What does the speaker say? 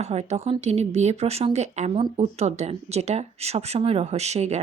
হয় তখন তিনি বিয়ে প্রসঙ্গে এমন উত্তর দেন যেটা সবসময় রহস্যেই।